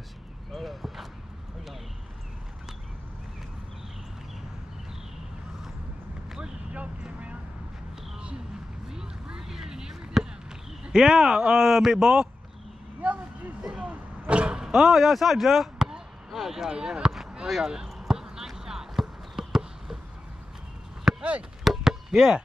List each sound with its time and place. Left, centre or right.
0.5 s speech: centre
8.9 s basketball bounce: centre
10.9 s speech: centre
13.6 s a sound: centre
13.8 s vehicle: right; by 15.0 s centre
15.0 s speech: centre
16.3 s a sound: centre
16.7 s speech: right
17.5 s basketball bounce: centre
21.2 s chop: right
21.6 s chop: centre